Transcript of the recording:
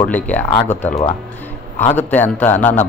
ಕೊಡಲಿಕ್ಕೆ ಆಗುತ್ತಲ್ವ, ಆಗುತ್ತೆ ಅಂತ ನನ್ನ.